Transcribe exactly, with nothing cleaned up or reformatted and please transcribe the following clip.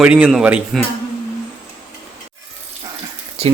ഒഴിഞ്ഞെന്ന് പറയും.